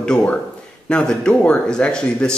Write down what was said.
Door. Now the door is actually this